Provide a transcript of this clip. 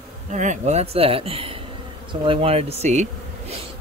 Alright, well that's that. That's all I wanted to see.